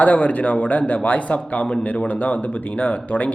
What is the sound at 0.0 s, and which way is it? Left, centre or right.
Speech, left.